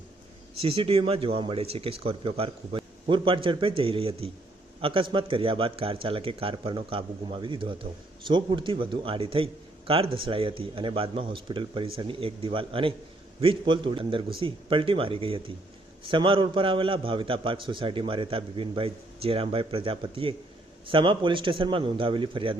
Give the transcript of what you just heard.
સીસીટીવીમાં જોવા મળે છે કે સ્કોર્પિયો કાર ખૂબ જ પૂરપાટ ઝડપે જઈ રહી હતી. અકસ્માત કર્યા બાદ કાર ચાલકે કાર પરનો કાબુ ગુમાવી દીધો હતો. 100 ફૂટથી વધુ આડી થઈ કાર ધસડાઈ હતી અને બાદમાં હોસ્પિટલ પરિસરની એક દિવાલ અને વીજ પોલ તોડી અંદર ઘૂસી પલટી મારી ગઈ હતી. સમા રોડ પર આવેલા ભાવિતા પાર્ક સોસાયટીમાં રહેતા બિપિનભાઈ જેરામભાઈ પ્રજાપતિએ સમા પોલીસ સ્ટેશનમાં નોંધાવેલી ફરિયાદ.